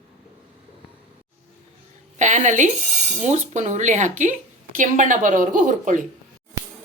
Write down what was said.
ಪ್ಯಾನಲ್ಲಿ 3 spoon ಹುರುಳಿ ಹಾಕಿ ಕೆಂಬಣ್ಣ ಬರೋವರೆಗೂ ಹುರ್ಕೊಳ್ಳಿ.